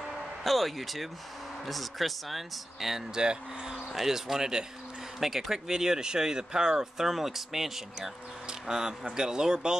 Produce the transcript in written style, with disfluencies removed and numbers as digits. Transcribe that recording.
Hello YouTube, this is Chris Saenz, and I just wanted to make a quick video to show you the power of thermal expansion here. I've got a lower ball